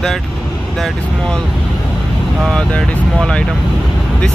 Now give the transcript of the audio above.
That small item. This.